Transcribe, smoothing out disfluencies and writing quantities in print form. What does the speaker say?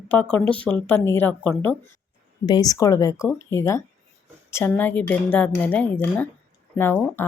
ಉಪ್ಪು ಹಾಕ್ಕೊಂಡು ಸ್ವಲ್ಪ ನೀರು ಹಾಕ್ಕೊಂಡು ಬೇಯಿಸ್ಕೊಳ್ಬೇಕು. ಈಗ ಚೆನ್ನಾಗಿ ಬೆಂದಾದಮೇಲೆ ಇದನ್ನು ನಾವು.